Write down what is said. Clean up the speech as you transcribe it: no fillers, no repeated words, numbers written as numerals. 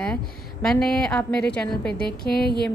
मैंने आप मेरे चैनल पे देखें, ये।